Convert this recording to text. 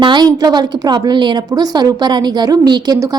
నా ఇంట్లో వాళ్ళకి ప్రాబ్లం లేనప్పుడు స్వరూపరాణి గారు మీకెందుకు?